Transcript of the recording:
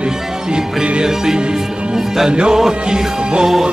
И приветы из дому в далеких водах.